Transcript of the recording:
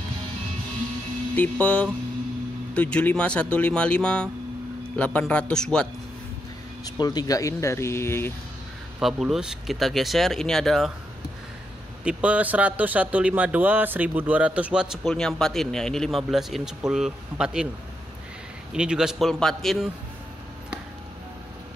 Tipe 75155 800 watt, spool 3 in dari Fabulous. Kita geser, ini ada tipe 100 152 1200 watt, spoolnya 4 in ya. Ini 15 in, spool 4 in. Ini juga spool 4 in.